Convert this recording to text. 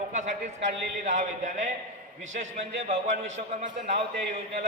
लोकांसाठीच काढलेली नाव आहे त्याने. विशेष म्हणजे भगवान विश्वकर्माचं नाव त्या योजनेला.